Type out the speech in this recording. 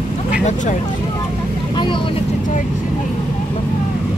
Nag-charge. Ay, oo, nagcha-charge yun eh.